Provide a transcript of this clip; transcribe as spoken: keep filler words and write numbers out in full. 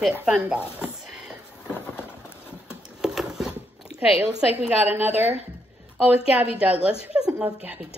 Fun box. Okay, it looks like we got another. Oh, with Gabby Douglas. Who doesn't love Gabby